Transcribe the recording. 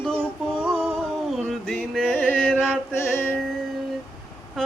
দুপুর দিনে রাতে।